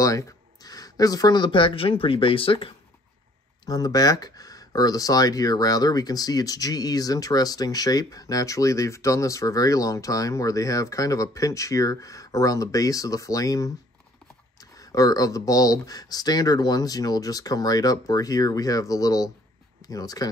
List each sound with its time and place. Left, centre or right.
0.0 s speech: centre